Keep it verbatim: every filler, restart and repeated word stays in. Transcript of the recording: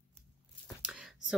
So